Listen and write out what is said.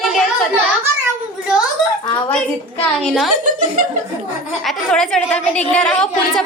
आवाज इतका आहे ना. आता थोड्याच वेळात आम्ही निघणार आहोत पुढच्या.